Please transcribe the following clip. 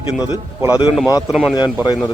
അപ്പോൾ അതുകൊണ്ട് മാത്രമാണ് ഞാൻ പറയുന്നത്.